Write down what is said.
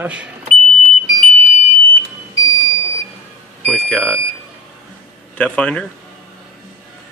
We've got depth finder.